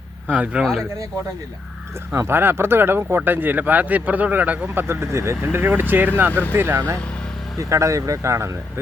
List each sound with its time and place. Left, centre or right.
0.3 s speech: centre
2.1 s speech: right